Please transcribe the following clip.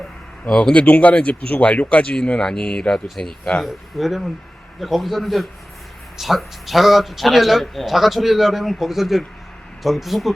근데 농가는 이제 부숙 완료까지는 아니라도 되니까. 예, 왜냐면 이제 거기서는 이제 자가 처리하려 네. 자가 처리하려면 거기서 이제 저기 부속도.